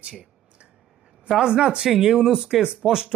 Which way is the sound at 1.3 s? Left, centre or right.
Centre.